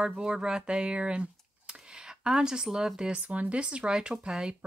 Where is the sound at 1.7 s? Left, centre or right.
Centre.